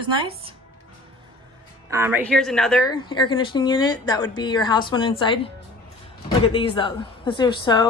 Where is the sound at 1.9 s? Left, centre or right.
Centre.